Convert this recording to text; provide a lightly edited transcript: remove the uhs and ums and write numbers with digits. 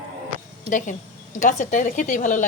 দেখেন গাছেরটা খেতেই ভালো লাগে।